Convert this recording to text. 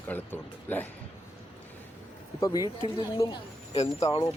കഴുത്തുണ്ട് അല്ലേ? ഇപ്പം വീട്ടിൽ നിന്നും എന്താണോ.